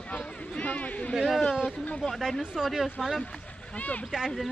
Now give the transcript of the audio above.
Ya, semua bawa dinosaur dia semalam masuk peti ais.